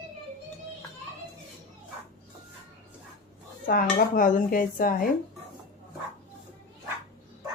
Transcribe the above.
चांगला भाजून घ्यायचा आहे.